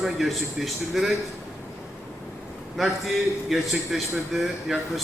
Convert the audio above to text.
Gerçekleştirilerek nakdi gerçekleşmede yaklaşık.